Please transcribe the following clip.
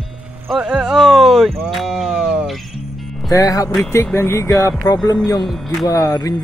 Oi, oi, oi. Tæ hap retake biang ki ka problem yong kiwa ring.